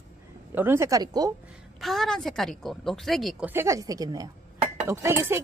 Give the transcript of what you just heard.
요런 색깔 있고 파란 색깔 있고 녹색이 있고 세 가지 색 있네요. 녹색이 세.